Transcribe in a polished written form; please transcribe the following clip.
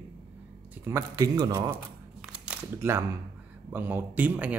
Thì cái mắt kính của nó sẽ được làm bằng màu tím anh em.